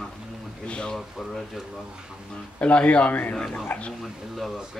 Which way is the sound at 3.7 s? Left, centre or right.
Left.